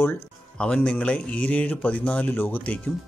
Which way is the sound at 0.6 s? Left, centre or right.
Centre.